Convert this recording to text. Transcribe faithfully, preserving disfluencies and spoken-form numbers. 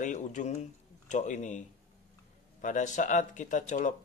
Ujung cok ini. Pada saat kita colok.